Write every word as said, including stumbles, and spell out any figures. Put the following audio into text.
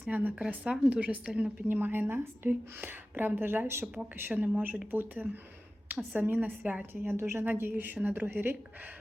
Весняна краса дуже сильно піднімає настрій. Правда, жаль, що поки що не можуть бути самі на святі. Я дуже надію, що на другий рік.